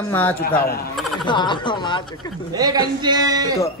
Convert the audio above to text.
आ चुका हूँ। तो।